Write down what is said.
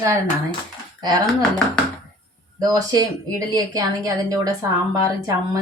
കാരനാണ്, വേറൊന്നുമല്ല. ദോശയും ഇഡലിയൊക്കെ ആണെങ്കിൽ അതിന്റെ കൂടെ സാമ്പാറും.